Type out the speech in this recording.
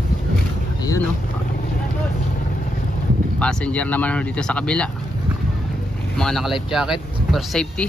Ayun oh. Passenger naman ho dito sa kabila. Mga naka life jacket for safety.